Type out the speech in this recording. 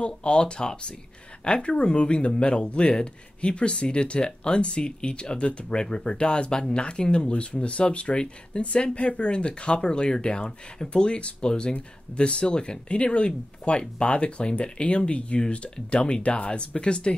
Autopsy. After removing the metal lid, he proceeded to unseat each of the Threadripper dies by knocking them loose from the substrate, then sandpapering the copper layer down and fully exposing the silicon. He didn't really quite buy the claim that AMD used dummy dies because to